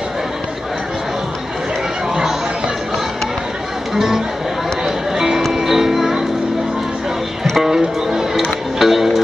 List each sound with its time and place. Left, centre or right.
3.9 s speech: centre
4.8 s music: centre
7.7 s music: centre